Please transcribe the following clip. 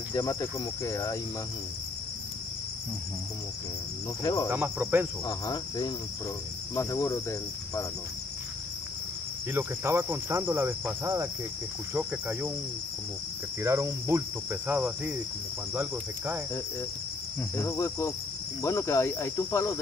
Diamante como que hay más, como que, no sé. Está más propenso. Ajá, sí, pero más seguro para no. Y lo que estaba contando la vez pasada, que escuchó que cayó como que tiraron un bulto pesado así, como cuando algo se cae. Eso fue con, bueno, que hay un palo.